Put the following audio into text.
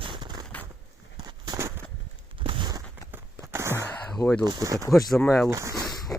Гойдалку також замело.